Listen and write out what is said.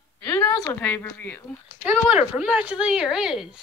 Who knows what pay-per-view? And the winner for Match of the Year is...